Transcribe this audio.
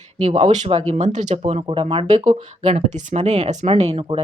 ನೀವು ಅವಶ್ಯವಾಗಿ ಮಂತ್ರ ಜಪವನ್ನು ಕೂಡ ಮಾಡಬೇಕು, ಗಣಪತಿ ಸ್ಮರಣೆಯನ್ನು ಕೂಡ.